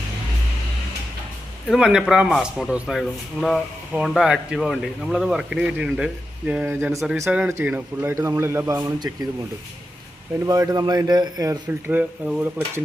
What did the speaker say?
ഇത് Manjapra mass Motors ആയിരുന്നു. നമ്മുടെ ഹോണ്ട ആക്റ്റീവ വണ്ടി നമ്മളത് വർക്കിന് കയറ്റിയിട്ടുണ്ട്. ജന സർവീസായാണ് ചെയ്യുന്നത്. ഫുള്ളായിട്ട് നമ്മൾ എല്ലാ ഭാഗങ്ങളും ചെക്ക് ചെയ്ത് പോകുന്നുണ്ട്. അതിന്റെ ഭാഗമായിട്ട് നമ്മളതിന്റെ എയർ ഫിൽറ്റർ, അതുപോലെ ക്ലച്ചിന്റെ.